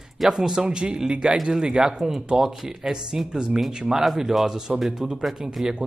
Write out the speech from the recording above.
E a função de ligar e desligar com um toque é simplesmente maravilhosa, sobretudo para quem cria